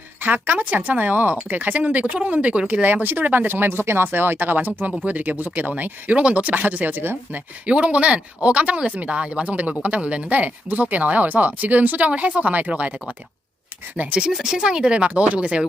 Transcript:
다 까맣지 않잖아요. 이렇게 갈색 눈도 있고 초록 눈도 있고 이렇길래 한번 시도를 해봤는데 정말 무섭게 나왔어요. 이따가 완성품 한번 보여드릴게요. 무섭게 나오나이? 이런 건 넣지 말아주세요, 지금. 네. 요런 거는 깜짝 놀랐습니다. 이제 완성된 걸 보고 깜짝 놀랐는데 무섭게 나와요. 그래서 지금 수정을 해서 가마에 들어가야 될 것 같아요. 네, 지금 신상이들을 막 넣어주고 계세요.